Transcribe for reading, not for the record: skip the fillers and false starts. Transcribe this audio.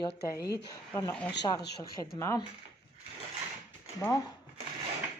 تاع عيد، رانا en charge في الخدمة. Bon.